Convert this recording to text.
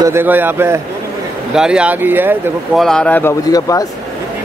तो देखो यहाँ पे गाड़ी आ गई है, देखो कॉल आ रहा है बाबूजी के पास।